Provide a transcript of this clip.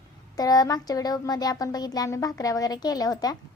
तर मागच्या व्हिडिओमध्ये आपण बघितले, आम्ही भाकऱ्या वगैरे केल्या होत्या.